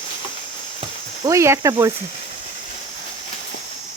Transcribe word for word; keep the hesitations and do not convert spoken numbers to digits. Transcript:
ওই একটা পড়ছে।